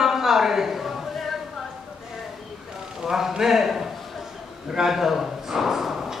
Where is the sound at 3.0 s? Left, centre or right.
Centre.